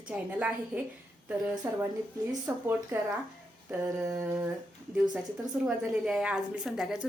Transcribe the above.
Channel आहे हे, तर सर्वांनी प्लीज सपोर्ट करा. तर दिवसाची तर सुरुवात झालेली आहे. आज मी संध्याकाळचं.